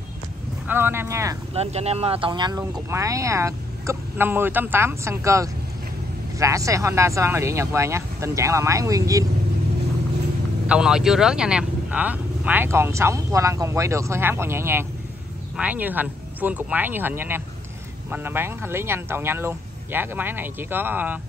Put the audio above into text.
Alo anh em nha, lên cho anh em tàu nhanh luôn cục máy cúp 5088 xăng cơ rã xe Honda Xabang nội địa Nhật về nha. Tình trạng là máy nguyên zin, đầu nồi chưa rớt nha anh em. Đó, máy còn sống, qua lăng còn quay được, hơi hám còn nhẹ nhàng, máy như hình, full cục máy như hình nha anh em. Mình là bán thanh lý nhanh, tàu nhanh luôn. Giá cái máy này chỉ có